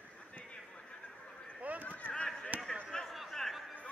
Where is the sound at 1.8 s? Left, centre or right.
Left.